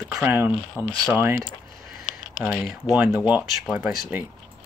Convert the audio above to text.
The crown on the side. I wind the watch by basically